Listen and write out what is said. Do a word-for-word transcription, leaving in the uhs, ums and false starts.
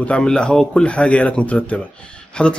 وتعمل، لا، هو كل حاجة جاية لك مترتبة، حاطط.